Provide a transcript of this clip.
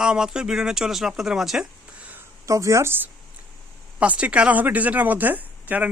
মাত্র ভিডিও নিয়ে চলে আসলাম আপনাদের মাঝে। তো ভিউয়ার্স, পাঁচটি কালার হবে ডিজাইনের মধ্যে। যারা